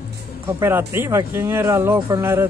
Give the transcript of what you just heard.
Cooperativa, ¿quién era loco en la